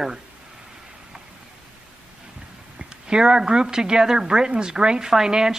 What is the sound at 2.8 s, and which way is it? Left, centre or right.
A woman's voice, centre.